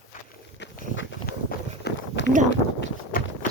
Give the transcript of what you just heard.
Да.